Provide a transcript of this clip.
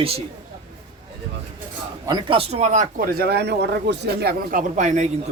বেশি। অনেক কাস্টমার রাগ করে যে ভাই আমি অর্ডার করছি, আমি এখনো কাপড় পাই নাই কিন্তু।